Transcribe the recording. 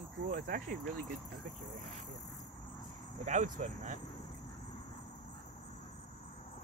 Pool. It's actually really good temperature right now too. Like, I would swim in that.